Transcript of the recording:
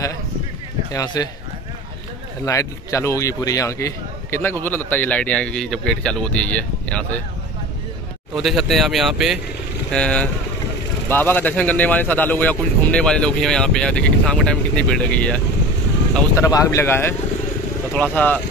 है। यहाँ से लाइट चालू होगी पूरी यहाँ की। कितना खूबसूरत लगता है ये लाइट यहाँ की जब गेट चालू होती है ये यहाँ से। तो देख सकते हैं आप यहाँ पे बाबा का दर्शन करने वाले श्रद्धालु या कुछ घूमने वाले लोग भी हैं यहाँ पे। देखिए शाम के टाइम कितनी भीड़ लगी है। और उस तरफ आग भी लगा है, तो थोड़ा सा।